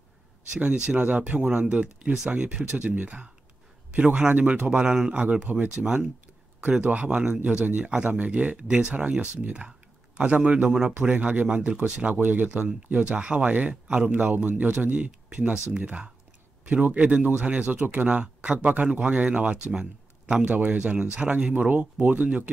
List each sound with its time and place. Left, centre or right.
0.5 s speech: right
5.7 s speech: centre
9.5 s computer keyboard: centre
10.2 s speech: right
11.0 s speech: right
16.6 s speech: right
17.7 s speech: right
18.0 s speech: right